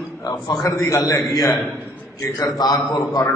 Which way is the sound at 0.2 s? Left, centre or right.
Left.